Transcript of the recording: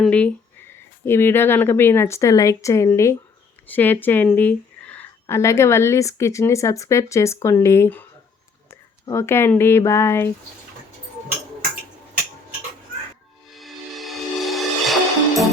ఈ వీడియో కనుక మీకు నచ్చితే లైక్ చేయండి, షేర్ చేయండి, అలాగే వల్లీస్ కిచెన్ని సబ్స్క్రైబ్ చేసుకోండి. ఓకే అండి, బాయ్.